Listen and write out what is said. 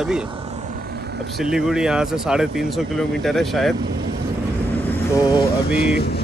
अभी अब सिलीगुड़ी यहाँ से 350 किलोमीटर है शायद, तो अभी।